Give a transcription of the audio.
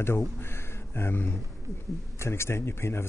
Adult. To an extent, you paint everything.